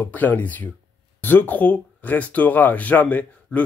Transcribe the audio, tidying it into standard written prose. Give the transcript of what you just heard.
Plein les yeux. The Crow restera à jamais le